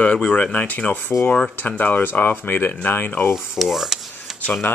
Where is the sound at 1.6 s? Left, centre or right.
Left.